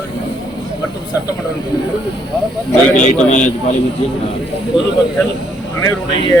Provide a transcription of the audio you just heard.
மற்றும் சட்டமன்ற உறுப்பினர்கள், பொதுமக்கள் அனைவருடைய.